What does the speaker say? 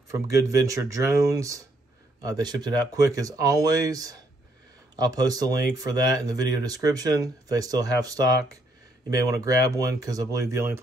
from Goodventure Drones. They shipped it out quick as always. I'll post a link for that in the video description. If they still have stock, you may want to grab one because I believe the only